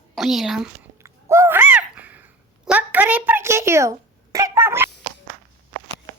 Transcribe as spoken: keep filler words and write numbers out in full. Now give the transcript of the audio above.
O ne lan? Oha! Lan Creeper geliyor. Kaçma.